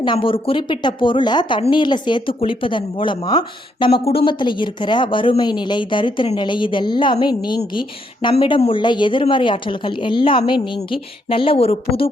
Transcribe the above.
நம்ம ஒரு குறிப்பிட்ட பொருளை தண்ணீரில் சேர்த்து குளிப்பதன் மூலமாக நம்ம குடும்பத்தில் இருக்கிற வறுமை நிலை, தரித்திர நிலை இதெல்லாமே நீங்கி நம்மிடம் உள்ள எதிர்மறை ஆற்றல்கள் எல்லாமே நீங்கி நல்ல ஒரு புது